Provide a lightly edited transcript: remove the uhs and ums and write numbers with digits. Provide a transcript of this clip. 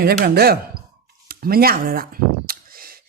เด้อพี่น้องเด้อ มันยาวเลยล่ะ.